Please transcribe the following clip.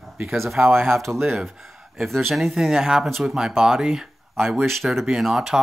Because of how I have to live. If there's anything that happens with my body, I wish there to be an autopsy.